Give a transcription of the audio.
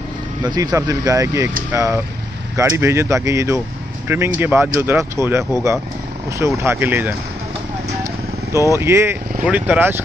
नसीर साहब से भी कहा है कि एक गाड़ी भेजें ताकि ये जो ट्रिमिंग के बाद जो दरख्त होगा उससे उठा के ले जाएं। तो ये थोड़ी तराश।